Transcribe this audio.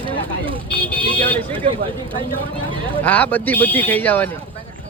હા, બધી બધી ખાઈ જવાની.